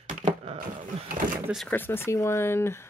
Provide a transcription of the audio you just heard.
We have this Christmassy one.